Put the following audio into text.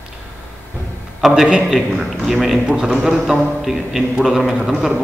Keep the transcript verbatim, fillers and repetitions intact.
अब देखें एक मिनट, ये मैं इनपुट ख़त्म कर देता हूँ, ठीक है। इनपुट अगर मैं ख़त्म कर दूँ।